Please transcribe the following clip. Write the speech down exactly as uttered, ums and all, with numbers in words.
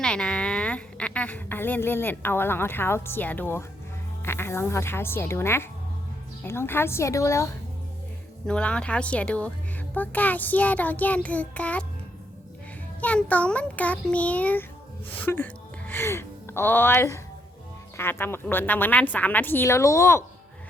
หน่อยนะ อ่ะอ่ะอ่ะเล่นเล่นเล่นเอาลองเอาเท้าเขี่ยดู อ่ะอ่ะลองเอาเท้าเขี่ยดูนะ ไหนลองเท้าเขี่ยดูแล้ว หนูลองเอาเท้าเขี่ยดู บ่กล้าเขี่ยดอกย่านถือกัด ย่านตองมันกัดเมีย โอ้ย ถ้าตำบักโดนตำบักนั่นสามนาทีแล้วลูก